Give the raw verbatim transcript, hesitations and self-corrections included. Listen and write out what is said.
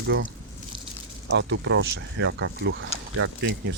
A tu proszę, jaka klucha, jak pięknie.